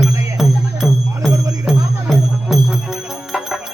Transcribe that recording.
மாலையோடு வருகிறேன்.